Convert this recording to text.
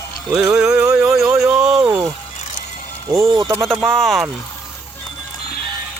Woi, woi, woi, woi, woi, woi, oh. Oh, teman-teman.